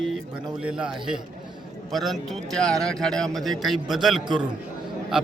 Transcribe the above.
बनवलेला आहे, परंतु त्या आराखड्यामध्ये काही बदल करून.